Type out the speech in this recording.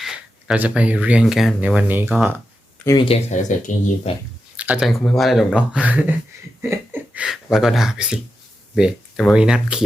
เราจะไปเรียนกันในวันนี้ก็ไม่มีเกงใส่ใส่เกงยีนไป อาจารย์คงไม่ว่าอะไรหรอกเนาะ ว่าก็ด่าไปสิ เบแต่ว่ามีนัดเขี